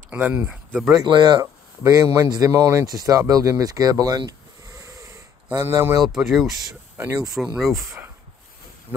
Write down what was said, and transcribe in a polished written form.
And then the bricklayer will be in Wednesday morning to start building this gable end. And then we'll produce a new front roof.